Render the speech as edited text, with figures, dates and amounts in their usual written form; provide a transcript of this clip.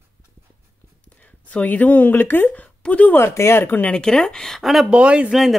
So இதுவும் உங்களுக்கு புது வார்த்தையாக இருக்கும்னு நினைக்கிறேன். ஆனால் பாய்ஸ்லாம் இந்த